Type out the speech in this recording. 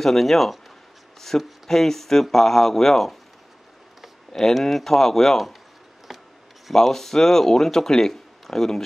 저는요, 스페이스 바 하고요, 엔터 하고요, 마우스 오른쪽 클릭. 아이고, 눈부셔.